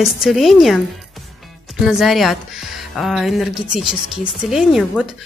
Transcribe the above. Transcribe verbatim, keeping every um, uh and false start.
Исцеление, на заряд, энергетические исцеления. Вот.